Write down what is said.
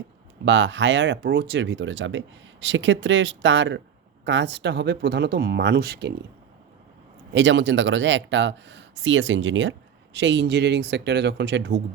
বা হায়ার অ্যাপ্রোচের ভিতরে যাবে, সেক্ষেত্রে তার কাজটা হবে প্রধানত মানুষকে নিয়ে। এই যেমন চিন্তা করা যায়, একটা সিএস ইঞ্জিনিয়ার, সেই ইঞ্জিনিয়ারিং সেক্টরে যখন সে ঢুকবে।